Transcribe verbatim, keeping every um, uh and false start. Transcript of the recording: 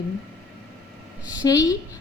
সেই।